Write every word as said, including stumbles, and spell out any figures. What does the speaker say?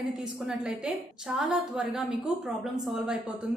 తీసుకున్నట్లయితే చాలా త్వరగా మీకు ప్రాబ్లం సాల్వ్ అయిపోతుంది.